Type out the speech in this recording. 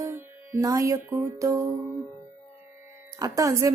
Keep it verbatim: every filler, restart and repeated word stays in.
नायकू तो. आता जे.